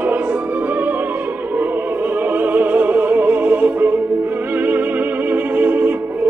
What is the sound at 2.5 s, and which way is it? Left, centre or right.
Music, right.